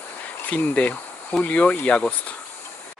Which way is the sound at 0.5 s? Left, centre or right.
Left.